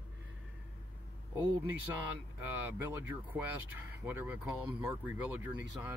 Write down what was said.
Old Nissan Villager Quest, whatever we call them, Mercury Villager Nissan.